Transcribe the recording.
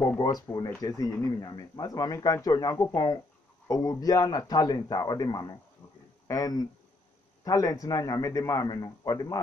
Gospel na ɛkyerɛ sɛ yɛnim Nyame. Masa ma menka nkyerɛ Onyankopɔn, ɔwɔ obiara na talent a ɔde ma no. And talent na Nyame de maa me no, ɔde maa.